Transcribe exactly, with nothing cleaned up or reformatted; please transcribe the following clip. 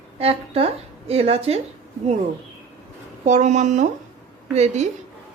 একটা এলাচের গুঁড়ো। পরমান্ন রেডি।